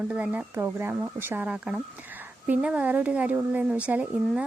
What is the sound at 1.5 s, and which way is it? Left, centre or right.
Speech, centre.